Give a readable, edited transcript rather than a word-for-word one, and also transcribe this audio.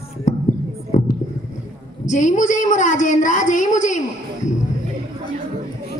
జయము జయము రాజేంద్ర, జయము జయము.